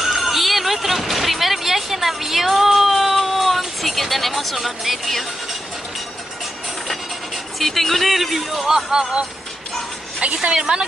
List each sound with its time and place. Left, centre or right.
0.0 s vehicle: centre
7.5 s speech: centre
10.2 s a woman's voice: right